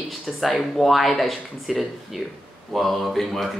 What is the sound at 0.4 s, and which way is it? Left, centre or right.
A man's voice, centre.